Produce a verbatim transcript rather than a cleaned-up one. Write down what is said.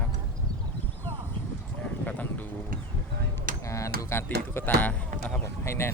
ก็ต้องดู งานดูการตีตุ๊กตานะครับผมให้แน่น